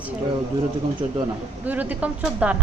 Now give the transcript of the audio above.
2 রতি কম 14 আনা। 2 রতি কম 14 আনা।